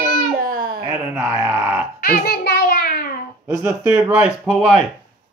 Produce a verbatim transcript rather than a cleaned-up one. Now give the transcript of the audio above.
Adonaiah. Adonaiah. This is the third race, pull away.